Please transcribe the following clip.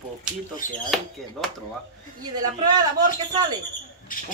Poquito que hay que el otro va. Y de la prueba de amor que sale.